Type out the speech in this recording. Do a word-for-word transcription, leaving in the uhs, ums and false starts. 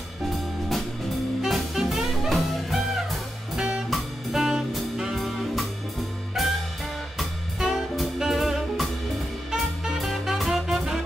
(no speech)